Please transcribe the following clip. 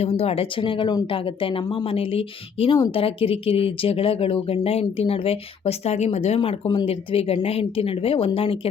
ಒಂದು ಅಡಚಣೆಗಳು ಉಂಟಾಗುತ್ತೆ. ನಮ್ಮ ಮನೇಲಿ ಏನೋ ಒಂಥರ ಕಿರಿಕಿರಿ, ಜಗಳಗಳು, ಗಂಡ ಹೆಂಡತಿ ನಡುವೆ ಹೊಸ್ದಾಗಿ ಮದುವೆ ಮಾಡ್ಕೊಂಬಂದಿರ್ತೀವಿ, ಗಂಡ ಹೆಂಡತಿ ನಡುವೆ ಹೊಂದಾಣಿಕೆ.